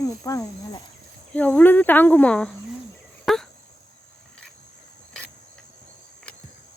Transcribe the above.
நிற்பாங்க மேலே. அவ்வளோ தாங்குமா?